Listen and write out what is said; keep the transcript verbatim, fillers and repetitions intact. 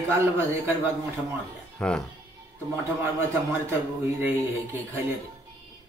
निकाल बस एक बाद माठा मार लिया। हाँ। तो माठा मार तो हमारे तो वही रही है कि खैले।